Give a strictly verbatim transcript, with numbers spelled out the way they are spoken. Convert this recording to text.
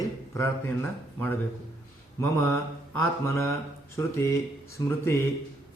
ಪ್ರಾರ್ಥನೆಯನ್ನು ಮಾಡಬೇಕು. ಮಮ ಆತ್ಮನ ಶ್ರುತಿ ಸ್ಮೃತಿ.